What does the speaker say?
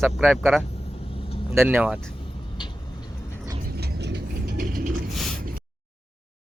Subscribe करा. धन्यवाद.